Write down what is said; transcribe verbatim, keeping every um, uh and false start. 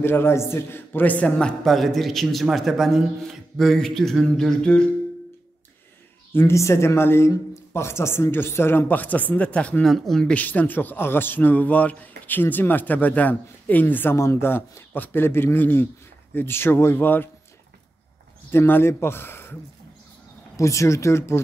Bir ərazidir. Bura isə mətbəxidir. İkinci mərtəbənin böyükdür, hündürdür. İndi isə deməli bağçasını göstərirəm. Bağçasında təxminən on beşdən çox ağac növü var. İkinci mərtəbədə eyni zamanda bax belə bir mini düşovoy var. Deməli bax bu cürdür.